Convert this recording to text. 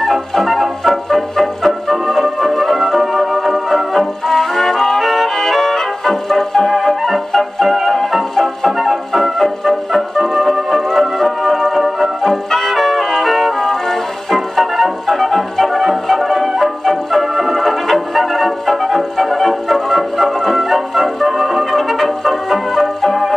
(no speech)